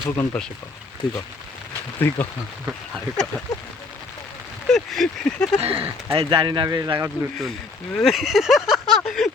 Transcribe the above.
কোন পাশে ক, তুই ক, তুই ক। আমি জানি না, আমি এলাকাত নতুন।